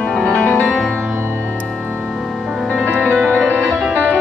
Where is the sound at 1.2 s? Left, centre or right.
Right.